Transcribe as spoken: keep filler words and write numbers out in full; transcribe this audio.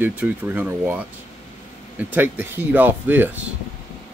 Do two, three hundred watts and take the heat off this.